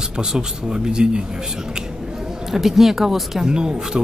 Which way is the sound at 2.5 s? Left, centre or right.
Centre.